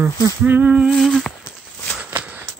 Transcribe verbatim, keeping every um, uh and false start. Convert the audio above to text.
Mm-hmm.